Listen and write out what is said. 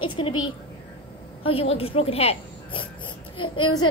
It's gonna be Huggy Wuggy's broken head. It was.